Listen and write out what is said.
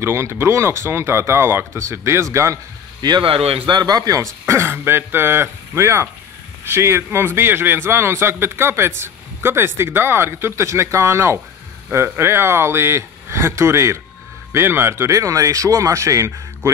Grunti Brunox un tā tālāk. Tas ir diezgan ievērojams darba apjoms. Bet, nu jā, šī ir, mums bieži vien zvana un saka, bet kāpēc tik dārgi, tur taču nekā nav. Reāli tur ir. Vienmēr tur ir, un arī šo mašīnu, kur